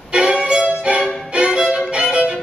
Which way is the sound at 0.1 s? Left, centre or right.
Right.